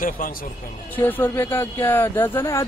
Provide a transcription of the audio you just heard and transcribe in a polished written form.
500 रुपये में। 600 रुपये का क्या दर्जन है?